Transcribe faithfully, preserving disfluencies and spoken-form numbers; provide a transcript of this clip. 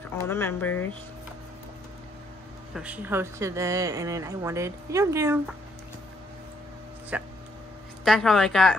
All the members. So she hosted it, and then I wanted Yeonjun. So that's all I got.